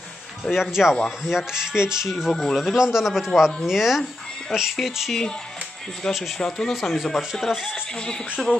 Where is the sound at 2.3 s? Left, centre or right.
Centre.